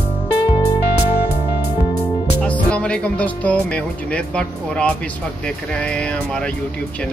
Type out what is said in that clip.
अस्सलाम वालेकुम दोस्तों, मैं हूं जुनैद भट्ट और आप इस वक्त देख रहे हैं हमारा यूट्यूब चैनल।